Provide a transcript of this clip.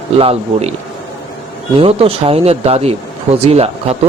লালবুড়ি। নিহত শাহিনের দাদি ফজিলা খাতুন।